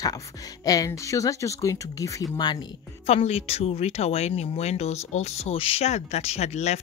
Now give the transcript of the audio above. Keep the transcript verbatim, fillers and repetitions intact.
Tough, and she was not just going to give him money. Family to Rita Waeni Mwendos also shared that she had left.